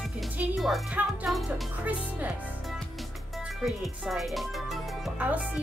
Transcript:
To continue our countdown to Christmas. It's pretty exciting. Well, I'll see